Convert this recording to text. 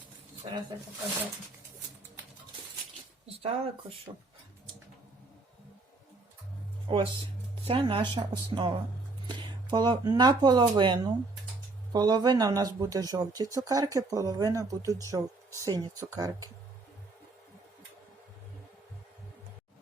Зараз я покажу здалеку, щоб. Ось, це наша основа. Наполовину. Половина у нас буде жовті цукерки, половина будуть сині цукерки.